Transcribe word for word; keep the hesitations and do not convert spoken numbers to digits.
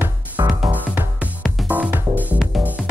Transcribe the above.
(no speech)